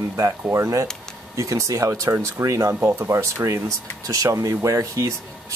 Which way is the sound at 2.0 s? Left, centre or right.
Right.